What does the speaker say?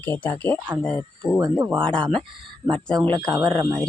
ஏற்றாக்கே அந்த பூ வந்து வாடாமல் மற்றவங்கள கவர்கிற மாதிரி.